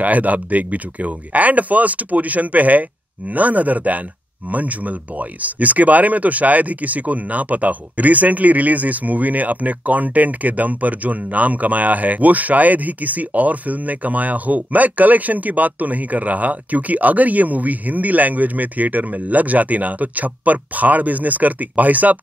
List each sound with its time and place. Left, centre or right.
0.0 s speech: right